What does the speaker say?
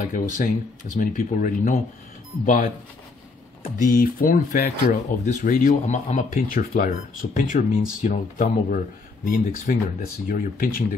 Like I was saying, as many people already know, but the form factor of this radio, I'm a pincher flyer. So pincher means, you know, thumb over the index finger. That's you're pinching the